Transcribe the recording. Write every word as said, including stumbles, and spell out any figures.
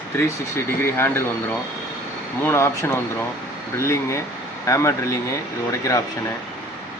Three sixty degree handle வந்துடும். மூணு option வந்துடும். Drilling, hammer drilling, இது உடைக்கிற ஆப்ஷனு.